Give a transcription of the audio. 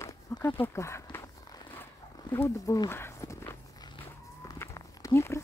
Пока-пока. Год был непростой.